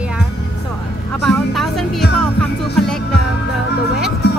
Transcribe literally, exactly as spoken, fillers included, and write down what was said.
So about thousand people come to collect the, the, the waste.